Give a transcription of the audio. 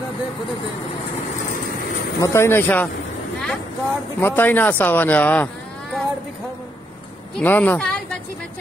मता ही नशा मता ही ना सावन। हाँ ना ना।